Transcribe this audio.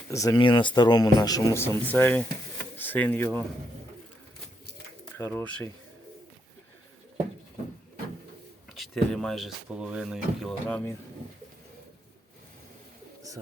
Заміна старому нашому самцеві, син його хороший. 4 майже з половиною кілограмів.